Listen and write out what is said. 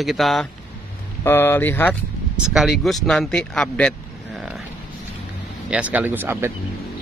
Kita lihat sekaligus nanti update. Nah, ya, sekaligus update.